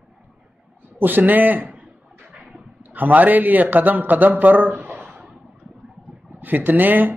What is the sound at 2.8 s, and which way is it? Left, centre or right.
A man's voice, right.